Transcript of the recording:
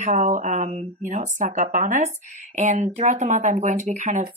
How, you know, it snuck up on us. And throughout the month, I'm going to be kind of